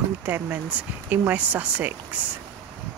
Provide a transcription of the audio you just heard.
Called Denmans in West Sussex.